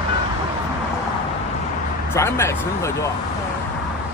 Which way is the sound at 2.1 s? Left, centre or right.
Centre.